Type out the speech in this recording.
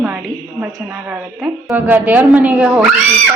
ಮಾಡಿ, ತುಂಬ ಚೆನ್ನಾಗಾಗುತ್ತೆ. ಇವಾಗ ದೇವ್ರ ಮನೆಗೆ ಹೋಗಿ ದೀಪ.